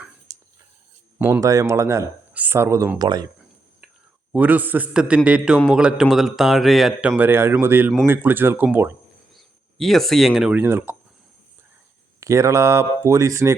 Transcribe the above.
മോന്തായം വളഞ്ഞാൽ സർവ്വതും വളയും. ഒരു സിസ്റ്റത്തിന്റെ ഏറ്റവും മുകളറ്റം മുതൽ താഴെ അറ്റം വരെ അഴിമതിയിൽ മുങ്ങിക്കുളിച്ച് നിൽക്കുമ്പോൾ ഈ SI എങ്ങനെ ഒഴിഞ്ഞു നിൽക്കും? കേരള പോലീസിനെ.